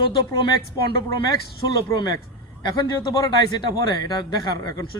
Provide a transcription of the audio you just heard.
14 pro max, 15 pro max, 16 pro max. এখন যেহেতু বড় ডাইস এটা পরে এটা দেখার এখন।